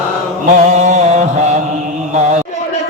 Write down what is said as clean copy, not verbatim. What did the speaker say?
Mohammad.